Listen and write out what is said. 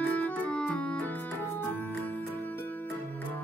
(no speech)